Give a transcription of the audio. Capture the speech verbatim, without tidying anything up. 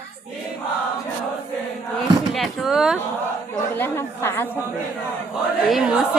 এই ছেলেটো বলে ফার্স্ট হবে এই মোসে।